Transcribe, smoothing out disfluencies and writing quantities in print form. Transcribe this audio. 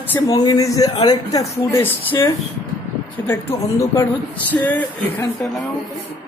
মঙ্গিনীজে আরেকটা ফুড এসছে, সেটা একটু অন্ধকার হচ্ছে, এখানটা লাগাবো।